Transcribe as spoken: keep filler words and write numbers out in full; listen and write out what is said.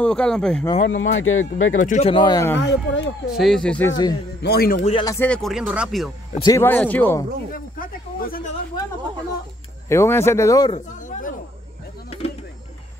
Buscar, don Pe. Mejor nomás hay que ver que los chuchos no vayan a... Sí, sí, sí, sí. No, y no voy a ir a la sede corriendo rápido. Sí, vaya, chivo. Y rebuscate con un encendedor bueno, porque no. Es un encendedor. Esto no sirve.